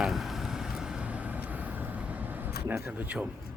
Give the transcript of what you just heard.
นะท่านผู้ชม